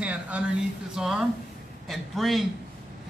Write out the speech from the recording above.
Hand underneath his arm and bring